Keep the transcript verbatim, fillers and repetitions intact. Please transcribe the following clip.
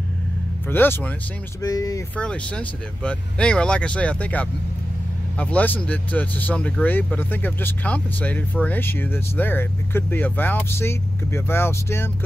For this one, it seems to be fairly sensitive. But anyway, like I say, I think I've I've lessened it to, to some degree, but I think I've just compensated for an issue that's there. It, it could be a valve seat, could be a valve stem, could